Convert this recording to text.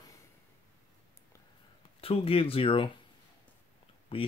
To gate 0, we